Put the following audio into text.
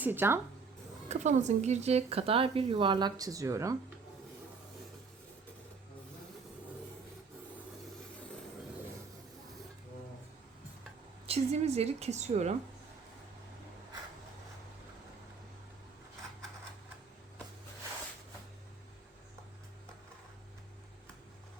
Keseceğim. Kafamızın gireceği kadar bir yuvarlak çiziyorum. Çizdiğimiz yeri kesiyorum.